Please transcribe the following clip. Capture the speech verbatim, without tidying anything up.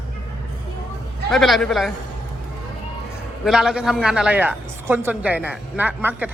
ไม่เป็นไรไม่เป็นไร เวลาเราจะทำงานอะไรอ่ะ คนส่วนใหญ่น่ะนะมักจะ